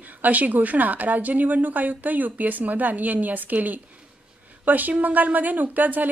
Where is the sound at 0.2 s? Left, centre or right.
Right.